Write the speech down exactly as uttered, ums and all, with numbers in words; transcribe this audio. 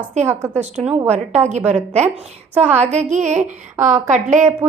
ಜಾಸ್ತಿ ಹಾಕಿದಷ್ಟು ಒರಟಾಗಿ ಬರುತ್ತೆ. ಸೊ ಹಾಗಾಗಿ ಕಡಲೆ.